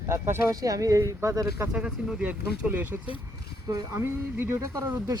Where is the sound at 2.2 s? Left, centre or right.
Right.